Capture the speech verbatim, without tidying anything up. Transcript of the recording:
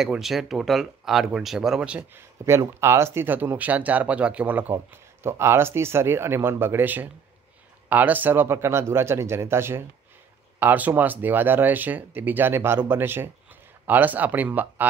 ગુણ છે, ટોટલ આઠ ગુણ છે, બરાબર છે. તો પહેલું, આળસથી થતું નુકસાન ચાર પાંચ વાક્યોમાં લખો. તો આળસથી શરીર અને મન બગડે છે. આળસ સર્વ પ્રકારના દુરાચારની જનેતા છે. આળસુ માણસ દેવાદાર રહે છે, તે બીજાને ભારૂપ બને છે. આળસ આપણી.